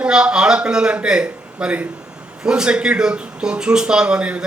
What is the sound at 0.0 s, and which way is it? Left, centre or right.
A man's voice, centre.